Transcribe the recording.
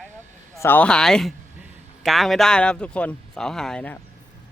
เสาหาย กลางไม่ได้นะครับทุกคนเสาหายนะครับ